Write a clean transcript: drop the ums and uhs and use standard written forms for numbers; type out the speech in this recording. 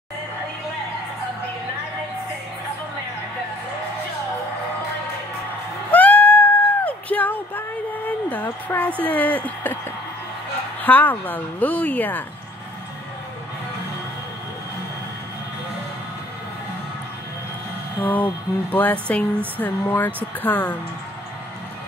Elect of the United States of America, Joe Biden. Woo! Joe Biden, the president. Hallelujah. Oh, blessings and more to come.